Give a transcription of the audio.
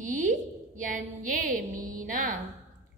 Meena, Meena.